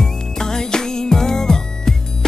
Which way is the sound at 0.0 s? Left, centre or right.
Centre.